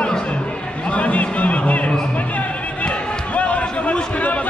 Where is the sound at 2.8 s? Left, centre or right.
Left.